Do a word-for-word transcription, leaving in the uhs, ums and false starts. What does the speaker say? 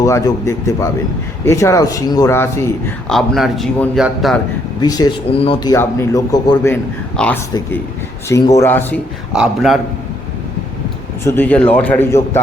যোগাযোগ দেখতে পাবেন। এছাড়াও সিংহ রাশি, আপনার জীবনযাত্রার বিশেষ উন্নতি আপনি লক্ষ্য করবেন আজ থেকেই। সিংহ রাশি, আপনার শুধু যে লটারি যোগ তা।